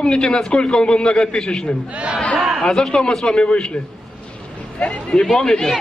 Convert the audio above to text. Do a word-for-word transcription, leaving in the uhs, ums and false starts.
Помните, насколько он был многотысячным? А за что мы с вами вышли? Не помните?